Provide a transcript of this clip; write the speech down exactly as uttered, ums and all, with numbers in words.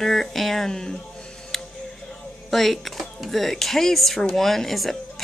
And like the case for one is a